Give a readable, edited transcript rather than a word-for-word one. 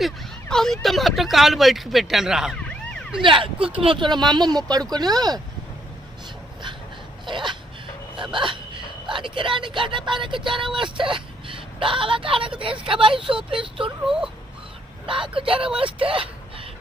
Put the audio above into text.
అంత మాత్రం కాలు బయటకు పెట్టాను రా. ఇంకా కుక్కి మూతలో మా అమ్మమ్మ పడుకుని, అయ్యా, అమ్మా, పనికిరాని గడ్డ పనికి జ్వరం వస్తే దవాఖానకు తీసుకుపోయి చూపిస్తుండ్రు, నాకు జ్వరం వస్తే.